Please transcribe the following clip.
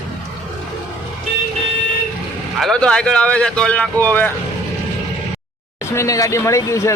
હાલો તો આગળ આવે છે ટોલ નાકું. હવે લક્ષ્મીની ગાડી મળી ગઈ છે.